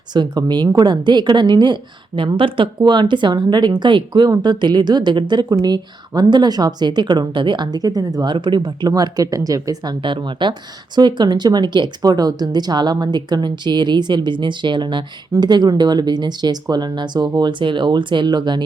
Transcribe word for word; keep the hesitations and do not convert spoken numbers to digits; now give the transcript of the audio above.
So ఇంకా మేము కూడా అంతే. ఇక్కడ నేను నెంబర్ తక్కువ అంటే సెవెన్ హండ్రెడ్ ఇంకా ఎక్కువే ఉంటుందో తెలీదు. దగ్గర దగ్గర కొన్ని వందల షాప్స్ అయితే ఇక్కడ ఉంటుంది. అందుకే దీన్ని ద్వారపూడి బట్టల మార్కెట్ అని చెప్పేసి అంటారన్నమాట. సో ఇక్కడ నుంచి మనకి ఎక్స్పోర్ట్ అవుతుంది. చాలామంది ఇక్కడ నుంచి రీసేల్ బిజినెస్ చేయాలన్నా, ఇంటి దగ్గర ఉండే వాళ్ళు బిజినెస్ చేసుకోవాలన్నా, సో హోల్సేల్ హోల్సేల్లో కానీ.